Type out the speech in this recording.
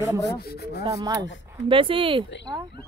Está mal. Bessie.